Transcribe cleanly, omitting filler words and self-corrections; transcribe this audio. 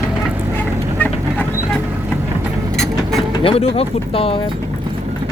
เดี๋ยวมาดูเขาขุดต่อครับ